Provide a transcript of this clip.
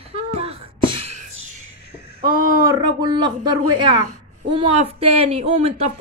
طخ. الرجل الأخضر وقع. قوم اقف تاني، قوم انت.